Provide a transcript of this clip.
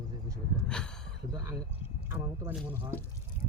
কিন্তু আমার মতো মানে মনে হয়।